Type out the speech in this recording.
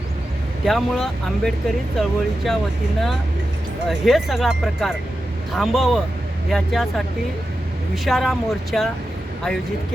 त्यामुळं आंबेडकरी चळवळीच्या वतीनं हे सगळा प्रकार थांबावं याच्यासाठी इशारा मोर्चा आयोजित.